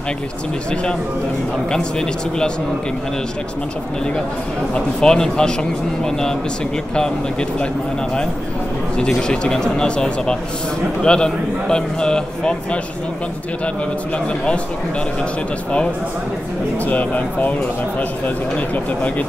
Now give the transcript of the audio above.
Eigentlich ziemlich sicher, haben ganz wenig zugelassen gegen eine der stärksten Mannschaften der Liga. Hatten vorne ein paar Chancen, wenn da ein bisschen Glück haben, dann geht vielleicht mal einer rein. Sieht die Geschichte ganz anders aus, aber ja, dann beim vorm Freischuss eine Unkonzentriertheit, weil wir zu langsam rausrücken, dadurch entsteht das Foul. Und beim Foul oder beim Freischuss weiß ich auch nicht, ich glaube, der Ball geht